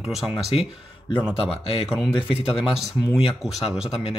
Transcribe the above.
Incluso aún así lo notaba, con un déficit además muy acusado. Eso también.